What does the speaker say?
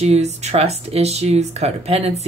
Trust issues, codependency.